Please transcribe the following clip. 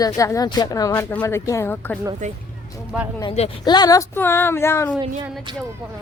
ઠેકડા મારતા મારતા ક્યાંય વખત ન થઈ. હું બાળકને જઈ એટલે રસ્તો આમ જવાનું છે, ત્યાં નથી જવું પણ.